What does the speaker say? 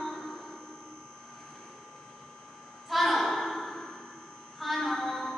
Tunnel. Tunnel.